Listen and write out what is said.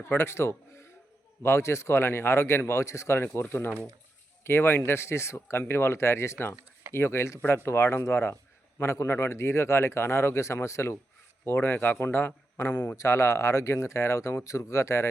ప్రొడక్ట్స్తో బాగు చేసుకోవాలని, ఆరోగ్యాన్ని బాగు చేసుకోవాలని కోరుతున్నాము. కేవా ఇండస్ట్రీస్ కంపెనీ వాళ్ళు తయారు చేసిన ఈ యొక్క హెల్త్ ప్రొడక్ట్ వాడడం ద్వారా మనకున్నటువంటి దీర్ఘకాలిక అనారోగ్య సమస్యలు పోవడమే కాకుండా మనము చాలా ఆరోగ్యంగా తయారవుతాము, చురుకుగా తయారవుతాము.